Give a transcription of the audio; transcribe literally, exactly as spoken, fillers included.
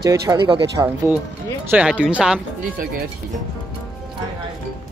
仲要着呢個嘅長褲，雖然係短衫。呢水幾多錢啊？